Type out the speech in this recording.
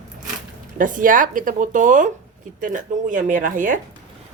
Dah siap kita potong. Kita nak tunggu yang merah ya.